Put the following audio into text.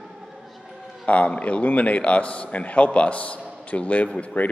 illuminate us and help us to live with greater